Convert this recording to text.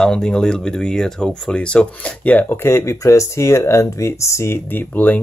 Sounding a little bit weird, hopefully. So yeah, okay, we pressed here and we see the